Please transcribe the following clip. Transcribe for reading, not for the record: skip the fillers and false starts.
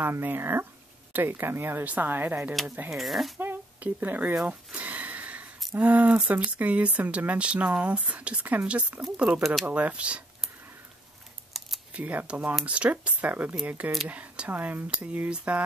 On there. Steak on the other side I did with the hair. Keeping it real. So I'm just going to use some dimensionals, just kind of just a little bit of a lift. If you have the long strips, that would be a good time to use that.